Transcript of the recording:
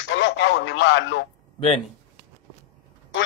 Ọlọ́pàá ò ní máa lọ. Bẹ́ẹ̀ni.